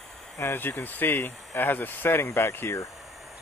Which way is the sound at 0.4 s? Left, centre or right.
Left.